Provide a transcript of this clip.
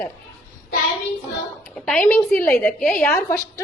Timings ಇಲ್ಲ ಇದಕ್ಕೆ. ಯಾರು ಫಸ್ಟ್.